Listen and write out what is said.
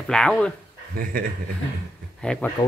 Lão. Thiệt bà cụ.